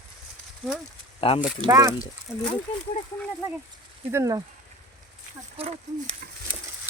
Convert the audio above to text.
ಹ್ಞೂ. ತಾಂಬತ್ತೀನಿ ಒಂದು. ಇದನ್ನ.